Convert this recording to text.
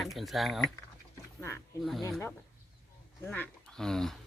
เป็นสร้างเอา น่ะเห็นมาแน่นแล้วน่ะ อืม